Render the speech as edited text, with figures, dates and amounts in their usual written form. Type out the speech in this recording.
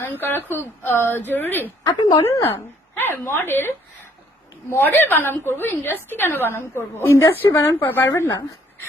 বানান করা খুব জরুরি। আপনি মডেল না? হ্যাঁ, মডেল। মডেল বানান করবো, ইন্ডাস্ট্রি কেন বানান করবো? ইন্ডাস্ট্রি বানান পারবেন না?